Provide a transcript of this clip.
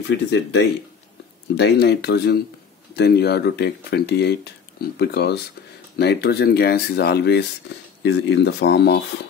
If it is a dinitrogen, then you have to take 28, because nitrogen gas is always is in the form of